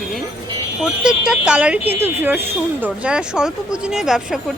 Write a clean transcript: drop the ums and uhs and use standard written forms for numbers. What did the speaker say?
Green. প্রত্যেকটা কালারই কিন্তু ভীষণ সুন্দর। যারা স্বল্প পুঁজি নিয়ে ব্যবসা করতে